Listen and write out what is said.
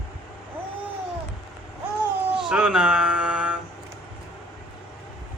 সোনা।